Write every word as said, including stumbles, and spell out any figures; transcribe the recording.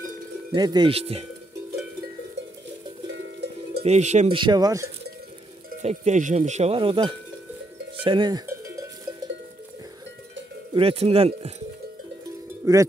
Ne değişti? Değişen bir şey var. Tek değişen bir şey var. O da seni üretimden üret.